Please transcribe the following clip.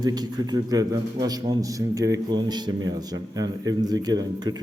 Evdeki kötülüklerden ulaşmanız için gerekli olan işlemi yazacağım. Yani evinize gelen kötü